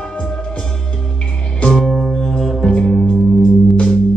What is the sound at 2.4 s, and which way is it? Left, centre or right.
Music, centre.